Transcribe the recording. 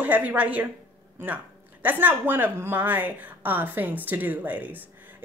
Heavy right here? No, that's not one of my things to do, ladies.